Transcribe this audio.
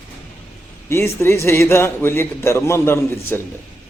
ഈ സ്ത്രീ ചെയ്ത വലിയ ധർമ്മം എന്താണെന്ന് തിരിച്ചറിയണ്ടേ.